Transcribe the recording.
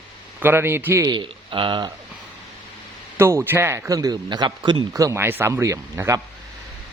กรณีที่ ตู้แช่เครื่องดื่มนะครับ ขึ้นเครื่องหมายสามเหลี่ยมนะครับ